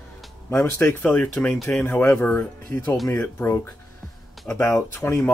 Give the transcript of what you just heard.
My mistake, failure to maintain. However, he told me it broke about 20